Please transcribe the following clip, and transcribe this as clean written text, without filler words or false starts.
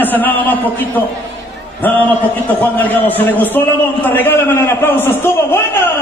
Nada más poquito, nada más poquito, Juan Delgado. Si le gustó la monta, regálame el aplauso, estuvo buena.